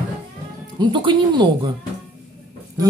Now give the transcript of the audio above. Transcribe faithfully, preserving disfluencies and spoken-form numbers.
Ну, только немного.